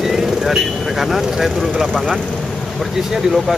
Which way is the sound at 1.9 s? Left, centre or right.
Centre.